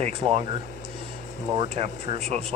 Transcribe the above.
Takes longer, lower temperature, so it's